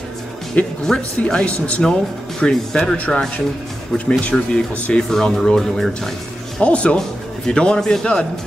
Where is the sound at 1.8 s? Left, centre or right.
Centre.